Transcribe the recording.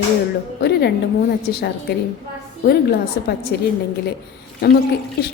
ഉള്ളൂ. ഒരു 2-3 അച്ച് ശർക്കരയും ഒരു ഗ്ലാസ് പച്ചരി ഉണ്ടെങ്കിൽ നമുക്ക്.